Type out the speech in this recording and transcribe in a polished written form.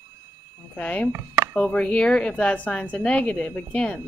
Okay, over here, if that sign's a negative, again,